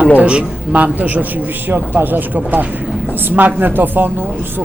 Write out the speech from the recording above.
Mam też oczywiście odtwarzacz z magnetofonu.